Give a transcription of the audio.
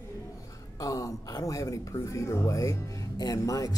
I don't have any proof either way, and my